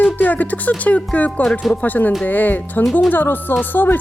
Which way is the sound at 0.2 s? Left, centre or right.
Left.